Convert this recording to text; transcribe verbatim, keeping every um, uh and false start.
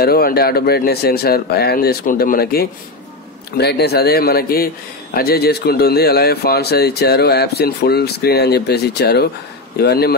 అంటే auto brightness censor on చేసుకుంటే మనకి బ్రైట్నెస్ అదే మనకి అడ్జస్ట్ చేసుకుంటుంది. అలాగే ఫాంట్స్ అది ఇచ్చారు, apps in full screen అని చెప్పేసి ఇచ్చారు. ఇవన్నీ.